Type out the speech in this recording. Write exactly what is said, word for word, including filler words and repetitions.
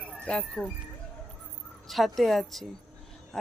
দেখো ছাতে আছে।